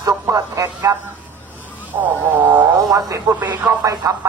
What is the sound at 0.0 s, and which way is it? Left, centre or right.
Speech, right.